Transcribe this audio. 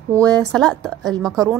وسلقت المكرونه.